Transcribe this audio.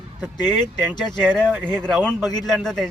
तर ते त्यांच्या चेहऱ्या हे ग्राउंड बघितल्यानंतर.